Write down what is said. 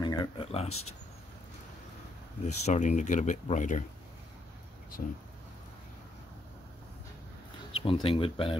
Coming out at last. They're starting to get a bit brighter. So it's one thing with